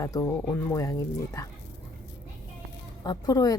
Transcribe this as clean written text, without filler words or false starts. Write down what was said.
온 모양입니다. 앞으로의